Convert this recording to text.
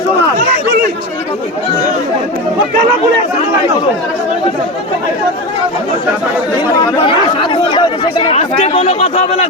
আজকে কোনো কথা হবে না।